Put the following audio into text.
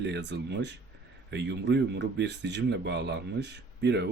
Yazılmış ve yumru yumru bir sicimle bağlanmış bir avuç.